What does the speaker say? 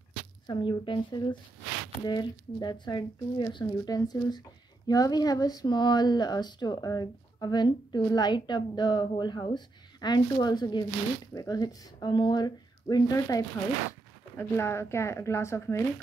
Some utensils there, that side too we have some utensils. Here we have a small oven to light up the whole house and to also give heat because it's a more winter type house. A glass of milk.